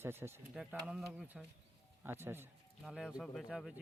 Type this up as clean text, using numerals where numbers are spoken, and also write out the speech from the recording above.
আচ্ছা আচ্ছা। এটা একটা আনন্দ বিষয়। আচ্ছা আচ্ছা। নাহলে সব বেচা বেচি।